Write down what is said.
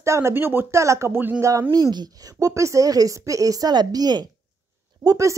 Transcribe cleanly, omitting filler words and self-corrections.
Star na bino botalaka, bolingaka mingi, bopesa ye respect, esala bien, bopesa.